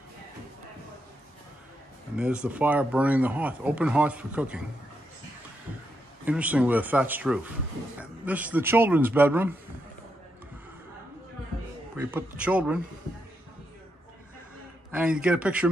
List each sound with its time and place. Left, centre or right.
2.1 s speech: centre
6.2 s speech: centre
12.0 s speech: centre
14.9 s speech: centre